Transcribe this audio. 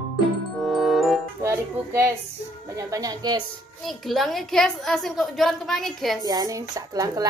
2000 guys, banyak-banyak guys. Ini gelangnya guys, hasil jualan kemangi guys. Ya ini sak gelang-gelang.